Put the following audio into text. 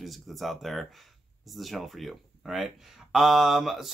Music that's out there, this is the channel for you. All right.